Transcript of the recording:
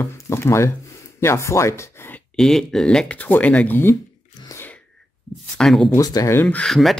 Nochmal, ja, freut. Elektroenergie. Ein robuster Helm.